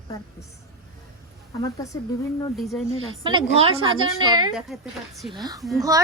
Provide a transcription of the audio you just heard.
Per piece. আমার কাছে বিভিন্ন ডিজাইনের আছে, মানে ঘর এখন আমি সব দেখাতে পারছি না। ঘর।